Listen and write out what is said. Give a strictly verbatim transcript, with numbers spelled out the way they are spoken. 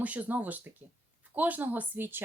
Тому що, знову ж таки, в кожного свій час.